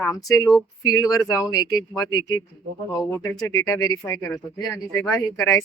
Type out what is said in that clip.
आमचे लोक फील्डवर जाऊन एक एक मत, एक एक वोटरचा डेटा व्हेरीफाय करत होते आणि जेव्हा हे करायचं.